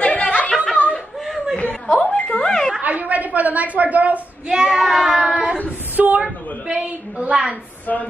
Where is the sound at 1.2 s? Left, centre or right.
Centre.